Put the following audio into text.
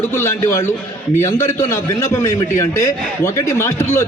కొడుకులు లాంటి వాళ్ళు. మీ అందరితో నా విన్నపం ఏమిటి అంటే, ఒకటి మాస్టర్లో.